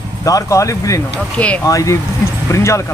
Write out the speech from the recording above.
Dark olive green. ఇది brinjal.